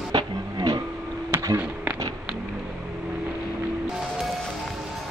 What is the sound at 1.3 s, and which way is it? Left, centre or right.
Music, right.